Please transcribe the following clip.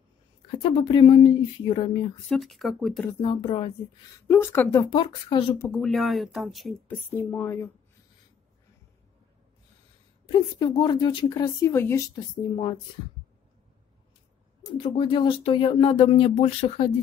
Хотя бы прямыми эфирами. Все-таки какое-то разнообразие. Ну, может, когда в парк схожу, погуляю, там что-нибудь поснимаю. В принципе, в городе очень красиво, есть что снимать. Другое дело, что надо мне больше ходить.